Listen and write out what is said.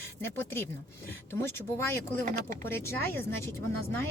Не потрібно. Тому що буває, коли вона попереджає, значить, вона знає.